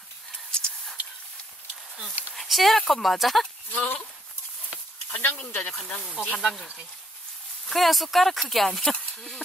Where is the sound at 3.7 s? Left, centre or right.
Left.